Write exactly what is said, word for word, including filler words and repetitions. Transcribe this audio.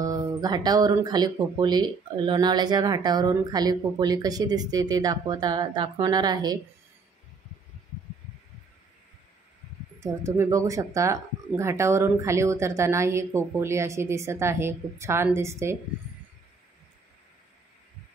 घाटावरून खाली खोपोली, लोणावळ्याच्या घाटावरून खाली खोपोली कशी दिसते ते दाखवता दाखवणार आहे. तर तुम्ही बघू शकता, घाटावरून खाली उतरताना ही खोपोली अशी दिसत आहे, खूप छान दिसते.